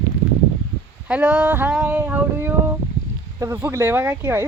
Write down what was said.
Hello, hi, how do you? कसं फुगलंय बघा की.